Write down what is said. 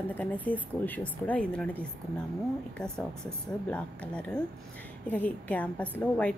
అందుకనేసి school shoes కూడా ఇందులోనే తీసుకున్నాము. ఇక socks black colour. ఇక ఈ క్యాంపస్లో వైట్.